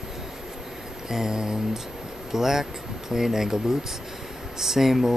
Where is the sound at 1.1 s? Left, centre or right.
Centre.